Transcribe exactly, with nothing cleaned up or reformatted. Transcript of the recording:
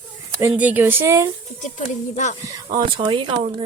웬디 교실 뷰티풀입니다. 어, 저희가 오늘.